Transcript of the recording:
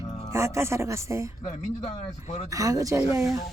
아까 사러 갔어요. 그다음에 민주당 안에서 벌어지고 아그 졸려요.